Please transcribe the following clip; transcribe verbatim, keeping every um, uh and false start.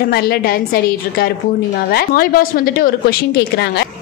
மாதிரிலாம் டான்ஸ் ஆடிட்டு இருக்காரு பூர்ணிமாவை. ஸ்மால் பாஸ் வந்துட்டு ஒரு கொஷின் கேட்குறாங்க.